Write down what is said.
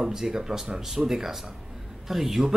उब्जिएका प्रश्नहरू सोधेका छन्। तर यो।